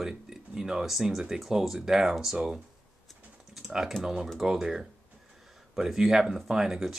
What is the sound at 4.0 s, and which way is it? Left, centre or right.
Speech, centre.